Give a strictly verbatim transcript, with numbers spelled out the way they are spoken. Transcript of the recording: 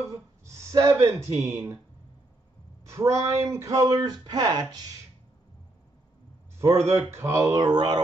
Seventeen Prime Colors patch for the Colorado.